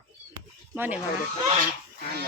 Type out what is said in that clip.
Mo ni ma.